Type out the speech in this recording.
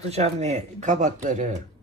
Patlıcan ve kabakları.